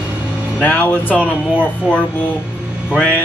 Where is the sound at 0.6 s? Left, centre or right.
Left.